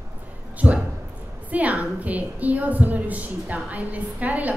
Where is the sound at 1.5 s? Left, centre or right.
Right.